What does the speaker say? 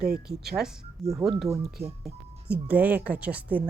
Деякий час його доньки. І деяка частина.